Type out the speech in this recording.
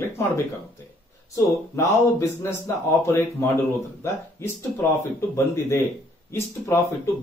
ಮಾಡಬೇಕಾಗುತ್ತೆ. ಸೊ ನಾವು ಬಿಸ್ನೆಸ್ ನ ಆಪರೇಟ್ ಮಾಡಿರೋದ್ರಿಂದ ಇಷ್ಟು ಪ್ರಾಫಿಟ್ ಬಂದಿದೆ, ಇಷ್ಟು ಪ್ರಾಫಿಟ್.